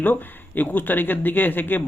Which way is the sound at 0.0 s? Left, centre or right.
Left.